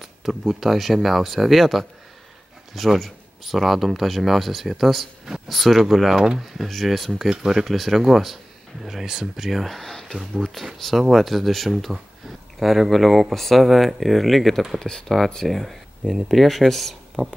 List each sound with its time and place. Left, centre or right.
0.0 s speech: centre
3.0 s speech: centre
6.7 s speech: centre
11.7 s speech: centre
14.8 s speech: centre
17.2 s speech: right